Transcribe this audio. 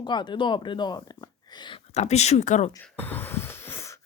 Шукати, добре. Та пішли, коротше.